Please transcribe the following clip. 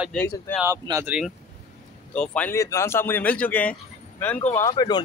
आज देख सकते हैं आप नाज़रीन। तो फाइनली अदनान साहब मुझे मिल चुके हैं। मैं उनको वहाँ पे ढूंढ।